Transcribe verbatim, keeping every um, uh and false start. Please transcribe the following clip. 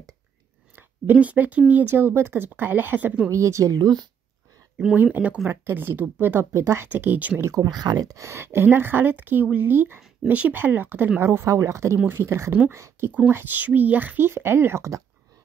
بالنسبة للكميه ديال البيض كتبقى على حسب نوعية ديال اللوز. المهم انكم راك كتزيدوا بيضة بيضة حتى كيتجمع لكم الخليط. هنا الخليط كيولي ماشي بحال العقدة المعروفة والعقده اللي مولفين كنخدموا، كيكون واحد شوية خفيف على العقدة.